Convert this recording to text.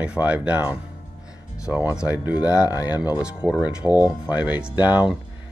25 down. So once I do that, I end mill this 1/4 inch hole, 5/8 down.